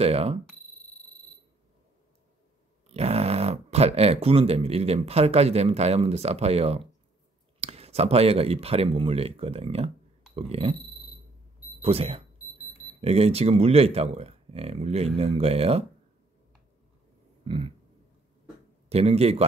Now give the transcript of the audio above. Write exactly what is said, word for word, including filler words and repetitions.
야, 팔, 예, 구는 됩니다. 이렇게 되면 팔까지 되면 다이아몬드, 사파이어, 사파이어가 이 팔에 머물려 있거든요. 여기에 보세요. 이게 지금 물려 있다고요. 예, 물려 있는 거예요. 음. 되는 게 있고.